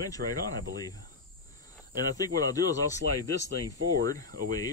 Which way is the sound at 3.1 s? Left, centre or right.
Left.